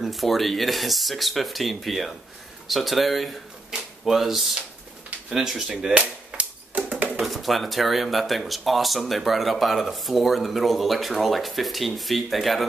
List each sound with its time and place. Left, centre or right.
0.0 s speech: centre
5.9 s typewriter: right
7.2 s speech: centre